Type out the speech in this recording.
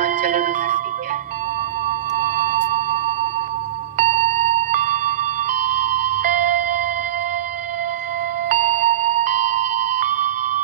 Jalur nomor 3.